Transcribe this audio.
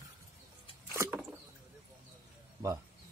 வா.